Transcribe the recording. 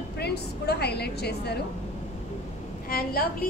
Prints కూడా highlight చేస్తారు. And lovely.